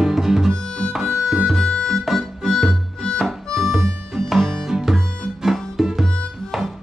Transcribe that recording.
(no speech)